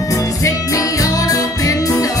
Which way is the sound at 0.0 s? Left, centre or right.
Left.